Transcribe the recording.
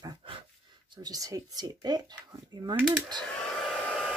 So I'll just heat set that, won't be a moment.